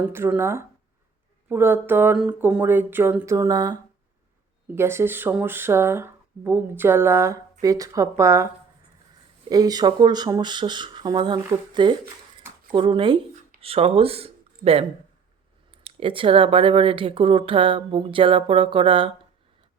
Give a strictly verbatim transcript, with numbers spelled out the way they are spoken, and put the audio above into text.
যন্ত্রণা, পুরাতন কোমরের যন্ত্রণা, গ্যাসের সমস্যা, বুক জ্বালা, পেট ফাঁপা, এই সকল সমস্যার সমাধান করতে করুন এই সহজ ব্যায়াম। এছাড়া বারে বারে ঢেকুর ওঠা, বুক জ্বালা পোড়া করা।